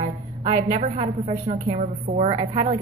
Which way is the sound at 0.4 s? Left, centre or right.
Right.